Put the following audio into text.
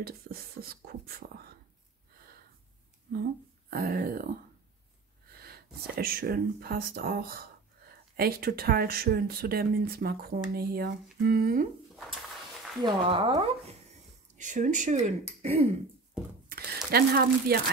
Das ist das Kupfer. Ne? Also, sehr schön. Passt auch echt total schön zu der Minzmakrone hier. Hm? Ja, schön, schön. Dann haben wir